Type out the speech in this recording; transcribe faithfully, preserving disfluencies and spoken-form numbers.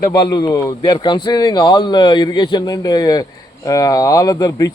అంటే వాళ్ళు they are considering all irrigation and all other breach.